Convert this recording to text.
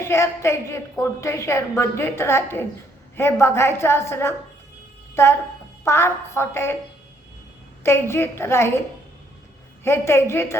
Share तेजीत, कोणते share मंदीत राहतील हे बघायचं असलं तर पार्क हॉटेल तेजीत राहील. हे तेजीत.